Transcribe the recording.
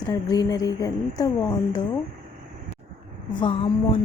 గ్రీనరీగా ఎంత బాగుందో. వామ్మో.